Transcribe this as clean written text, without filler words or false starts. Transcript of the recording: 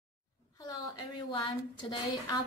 Hello everyone, today I